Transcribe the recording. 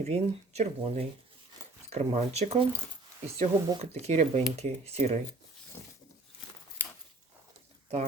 Він червоний з карманчиком. І з цього боку такий рябенький, сірий. Так.